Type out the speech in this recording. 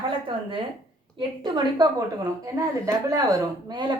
அகலத்தை வந்து 8 மடிப்பாக போட்டுக்கணும். ஏன்னா அது டபுளாக வரும். மேலே.